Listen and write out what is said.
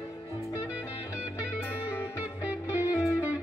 (no speech)